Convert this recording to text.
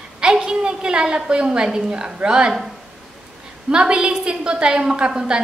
Ay kinikilala po yung wedding nyo abroad. Mabilis din po tayong makapunta.